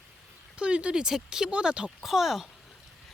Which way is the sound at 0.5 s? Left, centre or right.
Right.